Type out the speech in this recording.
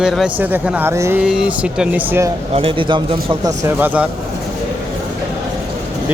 দেখেন, আর এই সিটটার নিচে অলরেডি জমজম চলতেছে বাজার।